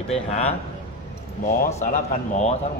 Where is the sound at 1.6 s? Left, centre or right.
Left.